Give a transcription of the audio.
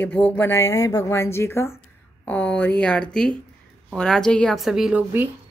ये भोग बनाया है भगवान जी का और ये आरती। और आ जाइए आप सभी लोग भी।